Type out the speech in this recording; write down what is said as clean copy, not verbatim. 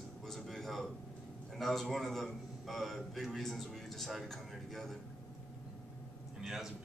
Was a big help. And that was one of the big reasons we decided to come here together. And yeah,